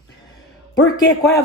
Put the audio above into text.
Por quê? Qual é a